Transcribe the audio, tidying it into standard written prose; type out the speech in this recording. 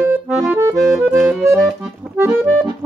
(no speech)